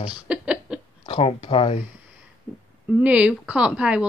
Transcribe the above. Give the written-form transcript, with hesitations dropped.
Can't pay. New can't pay will.